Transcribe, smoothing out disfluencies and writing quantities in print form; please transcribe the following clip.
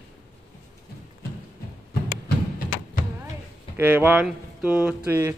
Okay, 1, 2, 3.